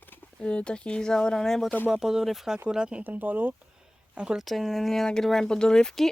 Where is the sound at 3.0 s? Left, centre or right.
Right.